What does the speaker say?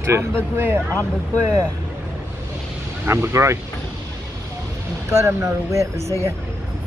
Amber Grey, Amber Grey. Amber Grey. God, I'm not a waitress here.